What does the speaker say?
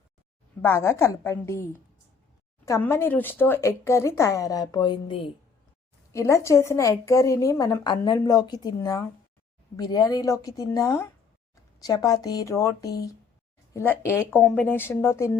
బాగా కలపండి. కమ్మని రుచితో ఎగ్ కర్రీ తయారైపోయింది. ఇలా చేసిన ఎగ్ కర్రీని మనం అన్నంలోకి తిన్నా, బిర్యానీలోకి తిన్నా, చపాతీ, రోటీ ఇలా ఏ కాంబినేషన్లో తిన్నా.